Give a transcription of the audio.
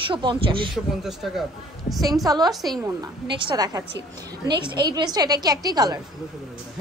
1950। 1950 টাকা আপু। Same salwar, same ওড়না। নেক্সটটা দেখাচ্ছি। নেক্সট এই ড্রেসটা, এটা কি একটাই কালার?